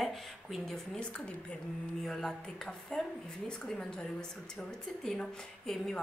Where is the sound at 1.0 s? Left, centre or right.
Left.